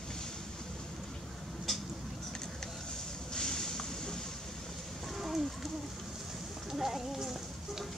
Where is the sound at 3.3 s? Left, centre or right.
Centre.